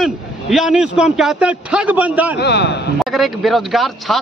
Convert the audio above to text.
यानी इसको हम कहते हैं ठग बंधन। अगर एक बेरोजगार छात्र।